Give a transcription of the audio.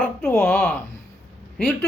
மிரட்டுவோம். வீட்டு.